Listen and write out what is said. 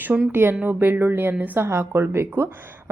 ಶುಂಠಿಯನ್ನು, ಬೆಳ್ಳುಳ್ಳಿಯನ್ನು ಸಹ ಹಾಕ್ಕೊಳ್ಬೇಕು.